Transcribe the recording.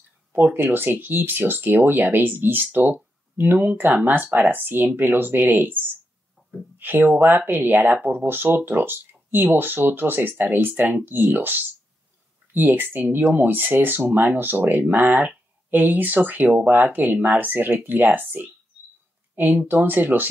Porque los egipcios que hoy habéis visto, nunca más para siempre los veréis. Jehová peleará por vosotros, y vosotros estaréis tranquilos. Y extendió Moisés su mano sobre el mar, e hizo Jehová que el mar se retirase. Entonces los